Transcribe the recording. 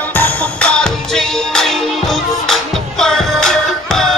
Apple bottom jean boots with the fur.